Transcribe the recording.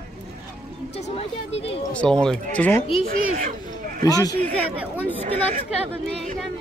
Assalomu alaykum. Necha so'm? 500. 500. 600 edi. 13 kilo chiqadi. Ne ekan?